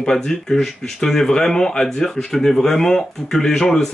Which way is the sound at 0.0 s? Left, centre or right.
Centre.